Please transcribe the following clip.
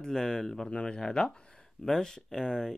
البرنامج هذا باش.